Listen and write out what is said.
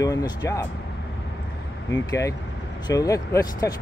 Doing this job. Okay, so let's touch